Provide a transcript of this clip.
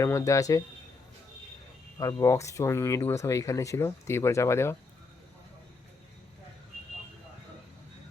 মধ্যে আছে। আর বক্স এবং ইউনিটগুলো সব এইখানে ছিল, তিরপল চাপা দেওয়া।